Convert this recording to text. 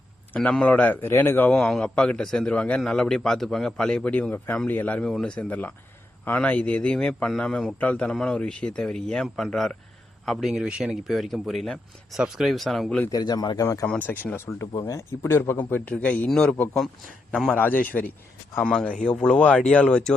நம்மளோட ரேணுகாவும் அவங்க அப்பா கிட்ட சேர்ந்துருவாங்க, நல்லபடியாக பார்த்துப்பாங்க, பழையபடி இவங்க ஃபேமிலி எல்லாருமே ஒன்று சேர்ந்துடலாம். ஆனால் இது எதையுமே பண்ணாமல் முட்டாள்தனமான ஒரு விஷயத்தை அவர் ஏன் பண்ணுறார் அப்படிங்கிற விஷயம் எனக்கு இப்போ வரைக்கும் புரியல. சப்ஸ்கிரைப்ஸ் ஆனால் உங்களுக்கு தெரிஞ்சால் மறக்காமல் கமெண்ட் செக்ஷனில் சொல்லிட்டு போங்க. இப்படி ஒரு பக்கம் போயிட்டுருக்க, இன்னொரு பக்கம் நம்ம ராஜேஸ்வரி, ஆமாங்க, எவ்வளவோ அடியாள் வச்சோ.